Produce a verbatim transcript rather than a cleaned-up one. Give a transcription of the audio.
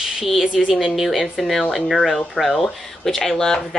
She is using the new Enfamil Neuro Pro, which I love.